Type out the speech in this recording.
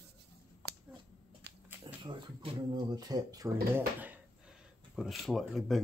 So I could put another tap through that, put a slightly bigger.